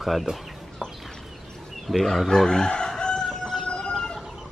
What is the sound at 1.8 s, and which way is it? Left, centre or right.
Speech, centre.